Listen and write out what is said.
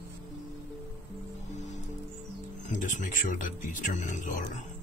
Just make sure that these terminals are